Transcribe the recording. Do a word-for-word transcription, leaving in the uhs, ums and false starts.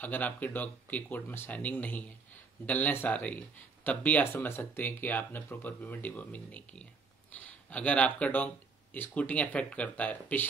अगर आपके डॉग के कोट में शाइनिंग नहीं है, डलनेस आ रही है, तब भी आप समझ सकते हैं कि आपने प्रॉपर वे में डिवॉर्मिंग नहीं की है। अगर आपका dog scooting effect करता है, पिछ।